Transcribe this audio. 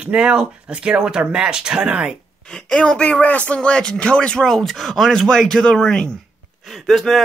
Now, let's get on with our match tonight. It will be wrestling legend Codis Rhodes on his way to the ring. This match.